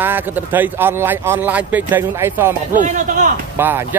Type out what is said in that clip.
គិតតែត្រីអនឡាញអនឡាញពេកត្រីខ្លួនឯងសល់មកភ្លុះបាទ។